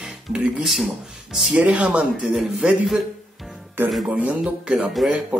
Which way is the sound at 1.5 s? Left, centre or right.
Right.